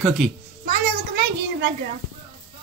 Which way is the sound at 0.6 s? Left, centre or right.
Right.